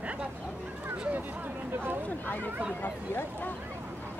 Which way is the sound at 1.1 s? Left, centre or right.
Right.